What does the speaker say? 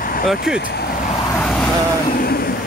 And I could.